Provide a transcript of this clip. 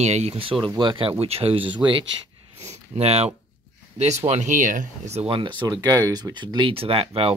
Here you can sort of work out which hose is which. Now, this one here is the one that sort of goes, which would lead to that valve.